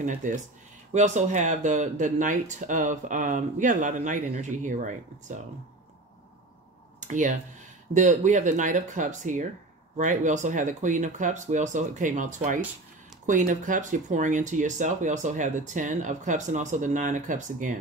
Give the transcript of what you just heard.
At this. We also have the Knight of, we got a lot of Knight energy here, right? So, yeah. We have the Knight of Cups here, right? We also have the Queen of Cups. We also came out twice. Queen of Cups, you're pouring into yourself. We also have the Ten of Cups and also the Nine of Cups again.